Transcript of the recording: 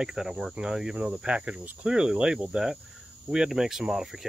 That I'm working on, even though the package was clearly labeled that, we had to make some modifications.